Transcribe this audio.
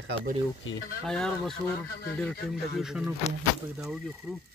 خبرې وکړي. یار بس اور ډېر ټایم ډیوریشن وکړو، په دا وږي خورو.